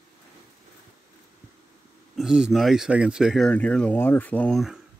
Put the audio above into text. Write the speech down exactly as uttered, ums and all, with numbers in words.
This is nice. I can sit here and hear the water flowing.